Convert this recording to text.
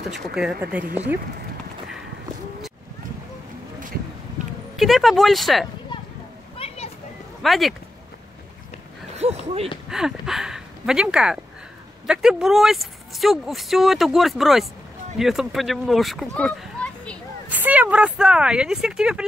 Точку когда-то дарили. Кидай побольше. Вадик. Вадимка, так ты брось всю эту горсть брось. Нет, он понемножку. Все бросай, они все к тебе.